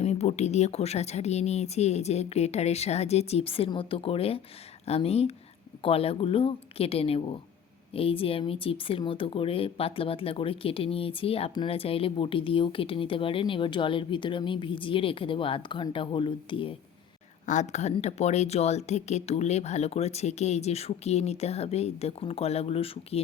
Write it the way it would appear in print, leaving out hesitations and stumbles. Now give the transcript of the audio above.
আমি বটি দিয়ে খোসা ছাড়িয়ে নিয়েছি। এই যে গ্রেটারের সাহায্যে চিপসের মতো করে আমি কলাগুলো কেটে নেব। এই যে আমি চিপসের মতো করে পাতলা পাতলা করে কেটে নিয়েছি। আপনারা চাইলে বটি দিয়েও কেটে নিতে পারেন। এবার জলের ভিতরে আমি ভিজিয়ে রেখে দেবো আধ ঘন্টা হলুদ দিয়ে। আধ ঘন্টা পরে জল থেকে তুলে ভালো করে ছেঁকে এই যে শুকিয়ে নিতে হবে। দেখুন কলাগুলো শুকিয়ে।